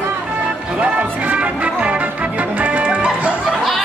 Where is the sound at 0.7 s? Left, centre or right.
Right.